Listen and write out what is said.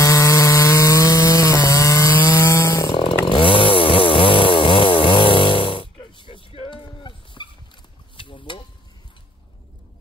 Go, go, go. One more.